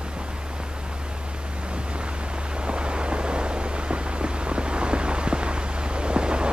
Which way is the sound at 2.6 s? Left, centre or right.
Right.